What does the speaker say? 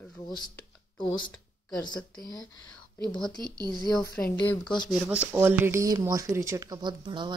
Roast toast कर सकते हैं। और ये बहुत ही ईजी और फ्रेंडली है because मेरे पास ऑलरेडी मॉर्फी रिचर्ड का बहुत बड़ा वाला।